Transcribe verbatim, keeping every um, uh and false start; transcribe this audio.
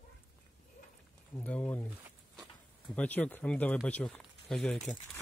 Довольный. Бачок, а ну давай бачок, хозяйка.